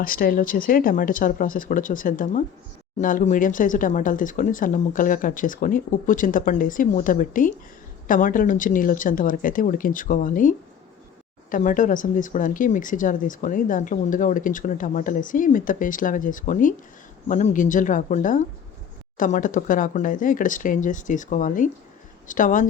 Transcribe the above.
స్టైల్లో చేసే టమాటో చారు ప్రాసెస్ కూడా చూసేద్దామా. 4 మీడియం సైజు టమాటాలు తీసుకొని సన్న ముక్కలుగా కట్ చేసుకొని ఉప్పు చింతపండు వేసి మూత పెట్టి టమాటాల నుంచి నీళ్ళు వచ్చేంత వరకు అయితే ఉడికించుకోవాలి. టమాటో రసం తీసుకోవడానికి మిక్సీ జార్ తీసుకొని దాంట్లో ముందుగా ఉడికించుకున్న టమాటాలు వేసి మెత్త పేస్ట్ లాగా చేసుకొని మనం గింజలు రాకుండా టమాటా తొక్క రాకుండా అయితే ఇక్కడ స్ట్రెయిన్ చేసి తీసుకోవాలి. Stove on.